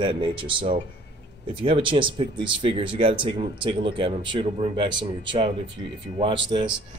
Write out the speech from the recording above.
That nature. So if you have a chance to pick these figures, you got to take a look at them. I'm sure it'll bring back some of your childhood if you watch this.